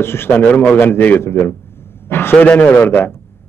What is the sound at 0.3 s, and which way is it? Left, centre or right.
Speech, left.